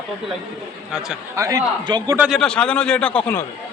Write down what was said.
আচ্ছা, আর এই যজ্ঞটা যেটা সাজানো যে এটা কখন হবে?